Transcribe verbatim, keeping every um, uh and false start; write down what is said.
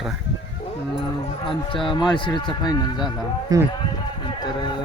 अं, आमचा माळशिरसचा फायनल झाला. हम्म. नंतर.